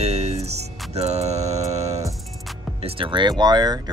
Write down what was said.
Is the red wire. The